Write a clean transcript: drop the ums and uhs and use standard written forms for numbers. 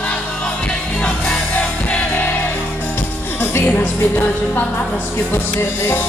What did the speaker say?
Vi nas milhões de palavras que você deixou.